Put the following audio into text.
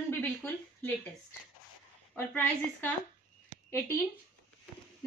भी बिल्कुल लेटेस्ट और प्राइस इसका 18।